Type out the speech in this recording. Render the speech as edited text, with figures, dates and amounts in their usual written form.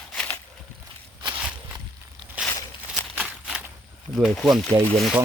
ด้วยความใจเย็นของ